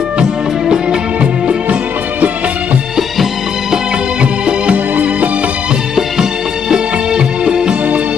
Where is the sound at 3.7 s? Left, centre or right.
Right.